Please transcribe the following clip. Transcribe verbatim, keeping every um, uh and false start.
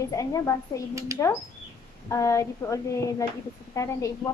Perbezaannya, bahasa ibunda uh, diperoleh melalui persekitaran dan ibu.